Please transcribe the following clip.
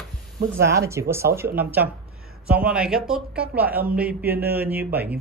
Mức giá thì chỉ có 6.500.000. Dòng loa này ghép tốt các loại âm ly Pioneer như 7000.